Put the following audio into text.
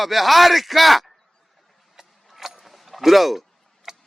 Abi harika. Bravo.